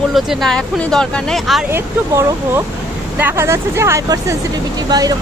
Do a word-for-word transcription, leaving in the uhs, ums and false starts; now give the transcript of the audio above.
বললো যে না, এখনই দরকার নেই, আর একটু বড় হোক। দেখা যাচ্ছে যে হাইপার সেন্সিটিভিটি বা এরকম।